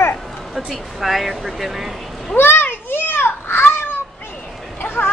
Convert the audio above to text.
Let's eat fire for dinner. Where are you? I will be.